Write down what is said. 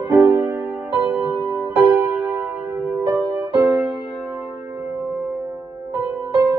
(no speech)